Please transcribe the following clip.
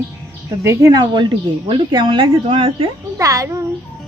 তো দেখে নাও বল্টুকে। বল্টু কেমন লাগছে তোমার আজকে? দারুণ।